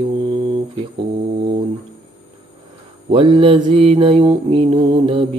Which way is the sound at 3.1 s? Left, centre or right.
Centre.